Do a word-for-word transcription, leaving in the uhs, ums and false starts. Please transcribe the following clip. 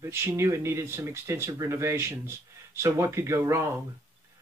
But she knew it needed some extensive renovations, so what could go wrong?